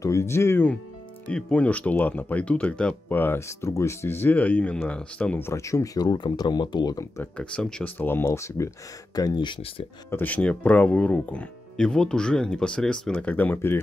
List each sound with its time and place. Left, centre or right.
0.0 s speech: left
1.2 s speech: centre
3.1 s speech: left
5.4 s speech: left
6.0 s speech: left
7.3 s speech: centre
8.2 s speech: left
9.1 s speech: left
10.1 s speech: centre
11.7 s speech: centre; by 13.7 s left